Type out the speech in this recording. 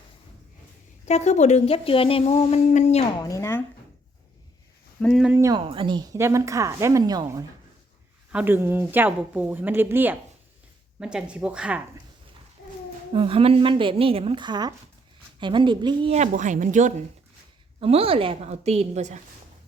เจ้าคือบ่ดึงเก็บเจือแน่โมมันหย่อนี่นะ มันหย่ออันนี้ได้มันขาดได้มันหย่อ เฮาดึงเจ้าบ่ปูให้มันเรียบๆมันจังสิบ่ขาด เออให้มันแบบนี้แต่มันขาด ให้มันเรียบๆบ่ให้มันย่น เอามือแหละเอาตีนบ่ซะ